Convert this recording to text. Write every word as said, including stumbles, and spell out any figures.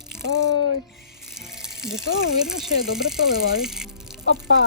Ой. До того видно, що я добре поливаю. Опа!